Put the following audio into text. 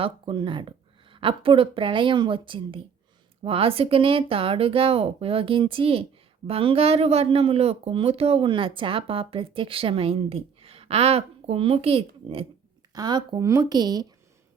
దాక్కున్నాడు. అప్పుడు ప్రళయం వచ్చింది. వాసుకినే తాడుగా ఉపయోగించి బంగారు వర్ణములో కొమ్ముతో ఉన్న చేప ప్రత్యక్షమైంది. ఆ కొమ్ముకి.